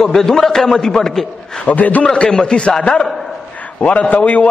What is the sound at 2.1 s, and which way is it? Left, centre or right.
A man's voice, centre.